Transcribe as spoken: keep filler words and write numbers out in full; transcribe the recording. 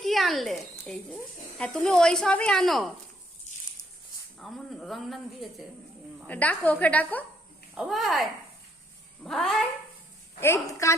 কি আনলে? এই যে। হ্যাঁ, তুমি ওই সবই আনো। আমার রংনাম দিয়েছে। ডাকো ওকে, ডাকো। ও ভাই, ভাই। এই।